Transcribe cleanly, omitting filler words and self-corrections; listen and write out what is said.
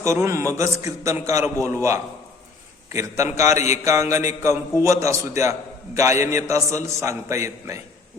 करून मगच कीर्तनकार बोलवा. कीर्तनकार एका अंगाने कमकुवत असू द्या, गायन येत असल सांगता येत नाही.